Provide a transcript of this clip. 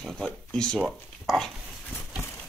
Jotain isoa. Ah.